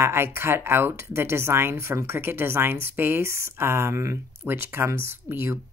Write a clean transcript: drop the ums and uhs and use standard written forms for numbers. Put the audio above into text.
I cut out the design from Cricut Design Space, which comes, you